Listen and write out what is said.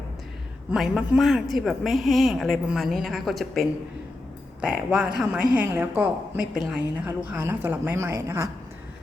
ใหม่มากๆที่แบบไม่แห้งอะไรประมาณนี้นะคะ ก็จะเป็น แต่ว่าถ้าไม้แห้งแล้วก็ไม่เป็นไรนะคะ ลูกค้านะสำหรับไม้ใหม่นะคะ